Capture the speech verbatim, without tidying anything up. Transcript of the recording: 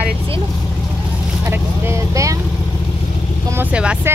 El silo para que ustedes vean cómo se va a hacer.